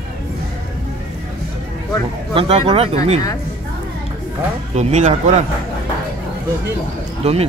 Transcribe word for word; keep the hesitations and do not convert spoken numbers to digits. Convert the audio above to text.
¿Cuánto va a cobrar? Dos mil. ¿Ah? Dos mil vas a cobrar. Dos mil. Dos mil.